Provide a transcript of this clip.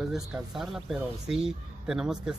Descansarla, pero sí tenemos que